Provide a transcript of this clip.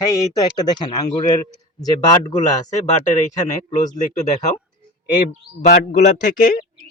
এই তো একটা দেখেন আঙ্গুরের যে বাটগুলা আছে, বাটের এইখানে ক্লোজলি একটু দেখাও, এই বাটগুলা থেকে।